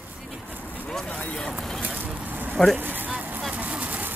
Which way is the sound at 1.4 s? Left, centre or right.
Centre.